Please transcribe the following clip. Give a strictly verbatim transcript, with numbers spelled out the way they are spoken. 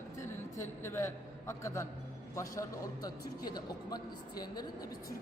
Kaliteli, nitelikli ve hakikaten başarılı olup da Türkiye'de okumak isteyenlerin de biz Türkiye